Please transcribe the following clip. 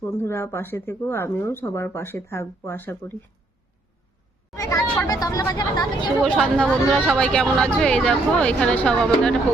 বন্ধুরা পাশে থেকো, আমিও সবার পাশে থাকবো আশা করি। শুভ সন্ধ্যা বন্ধুরা, সবাই কেমন আছো? এই দেখো এখানে সব আমাদের একটা।